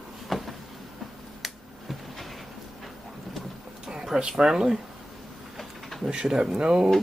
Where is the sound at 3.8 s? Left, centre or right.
Centre.